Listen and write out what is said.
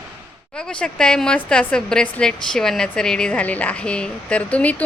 बघू शकताय, मस्त असं ब्रेसलेट शिवण्याचं रेडी झालेलं आहे. तर तुम्ही.